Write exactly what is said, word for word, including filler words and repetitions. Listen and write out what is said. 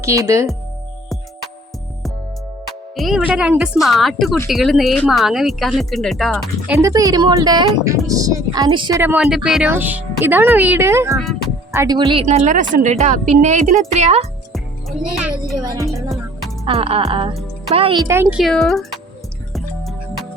ഇത് ഏ ഇവിടെ രണ്ട് സ്മാർട്ട് കുട്ടികൾ നേ മാങ്ങ വിൽക്കാൻ നിൽക്കുന്നുണ്ട് കേട്ടോ. എന്താ പേര് മോളുടെ? അനശ്വര. മോന്റെ പേരോ? ഇതാണോ വീട്? അടിപൊളി, നല്ല രസമുണ്ട് കേട്ടോ. പിന്നെ ഇതിനെത്രയാ? ആ ആ ആ by, thank you.